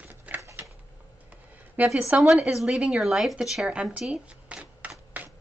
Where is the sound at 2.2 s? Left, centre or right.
Centre.